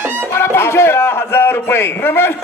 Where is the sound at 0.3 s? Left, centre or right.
Left.